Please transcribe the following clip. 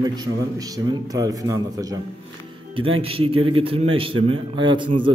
için olan işlemin tarifini anlatacağım. Giden kişiyi geri getirme işlemi hayatınızda